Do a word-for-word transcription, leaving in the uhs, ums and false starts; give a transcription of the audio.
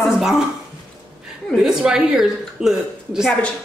This is bomb. This right here is, look, just cabbage.